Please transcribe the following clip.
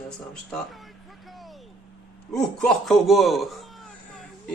Ne znam šta. Kakav gol!